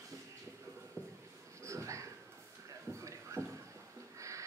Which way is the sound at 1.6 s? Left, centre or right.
Right.